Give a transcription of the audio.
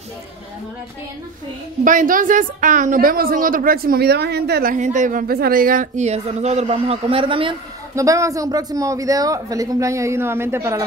Va, entonces, nos vemos en otro próximo video, gente. La gente va a empezar a llegar y eso, nosotros vamos a comer también. Nos vemos en un próximo video. Feliz cumpleaños ahí nuevamente para la